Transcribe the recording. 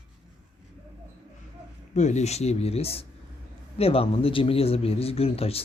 Böyle işleyebiliriz. Devamında Cemil yazabiliriz. Görüntü açısından.